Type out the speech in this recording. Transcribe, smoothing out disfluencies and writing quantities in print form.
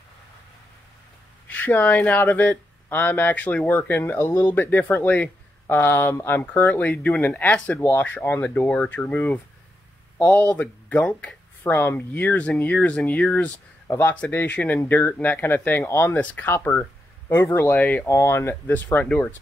shine out of it. I'm actually working a little bit differently. I'm currently doing an acid wash on the door to remove all the gunk from years and years and years of oxidation and dirt and that kind of thing on this copper overlay on this front door. It's